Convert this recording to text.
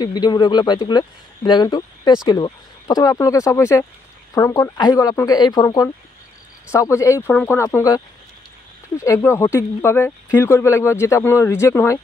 ভিডিঅ' মোৰ ৰেগুলাৰ পাই থাকিবলৈ বেল আইকনটো প্ৰেছ কৰি ল'ব। প্ৰথমে আপোনালোকে চাব পাইছে ফৰ্মখন আহি গ'ল। আপোনালোকে এই ফৰ্মখন চাব পাইছে, এই ফৰ্মখন আপোনালোকে একবাৰ সঠিকভাৱে ফিল কৰিব লাগিব, যাতে আপোনালোকৰ ৰিজেক্ট নহয়।